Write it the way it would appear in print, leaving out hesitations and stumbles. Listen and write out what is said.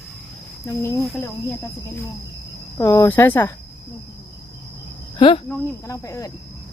น้องนิ้งก็เลยโรงเรียนตอน11 โมง โอ้ใช่สะ ฮะ น้องนิ่มกำลังไปเอิด